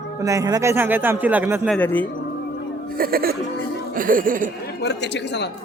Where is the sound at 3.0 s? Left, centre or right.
Right.